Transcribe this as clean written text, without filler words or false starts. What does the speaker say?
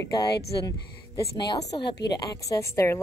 Guides, and this may also help you to access their